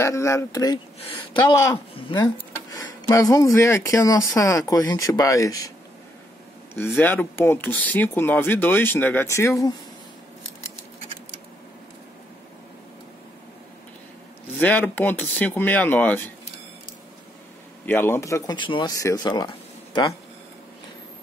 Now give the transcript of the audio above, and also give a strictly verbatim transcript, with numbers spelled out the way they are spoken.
zero zero três. Tá lá, né? Mas vamos ver aqui a nossa corrente bias. zero ponto cinco nove dois negativo. zero ponto cinco seis nove. E a lâmpada continua acesa lá, tá?